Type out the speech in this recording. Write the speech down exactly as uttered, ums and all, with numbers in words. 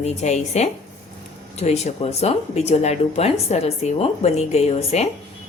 બની જાય છે. જોઈ શકો છો, બીજો લાડુ પણ સરસ એવો બની ગયો છે.